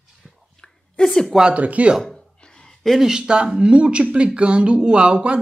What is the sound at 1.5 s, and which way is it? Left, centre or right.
Speech, right.